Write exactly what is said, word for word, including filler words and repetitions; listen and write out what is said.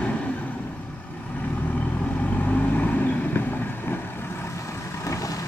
(no speech)